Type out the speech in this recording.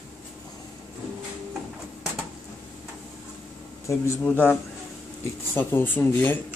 Tabii biz burada iktisat olsun diye.